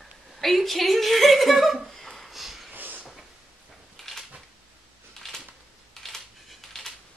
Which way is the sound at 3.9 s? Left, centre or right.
Centre.